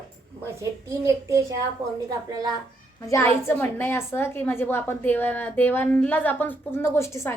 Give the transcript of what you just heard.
बस हे तीन एक ते शाळा कोणीच आपल्याला. म्हणजे आईचं म्हणणं आहे असं की म्हणजे बुवा आपण देवांनाच आपण पूर्ण गोष्टी.